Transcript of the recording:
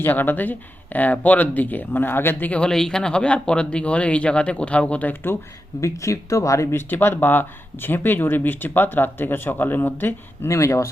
জায়গাটাতে পরের দিকে, মানে আগের দিকে হলে এইখানে হবে, আর পরের দিকে হলে এই জায়গাতে কোথাও কোথাও একটু বিক্ষিপ্ত ভারী বৃষ্টিপাত বা ঝেঁপে জোরে বৃষ্টিপাত রাত থেকে সকালের মধ্যে নেমে যাওয়ার।